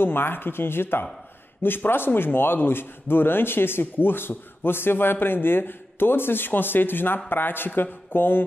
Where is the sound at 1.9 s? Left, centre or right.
Left.